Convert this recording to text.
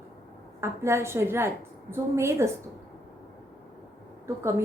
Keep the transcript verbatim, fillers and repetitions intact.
आपल्या शरीरात जो मेद असतो तो कमी.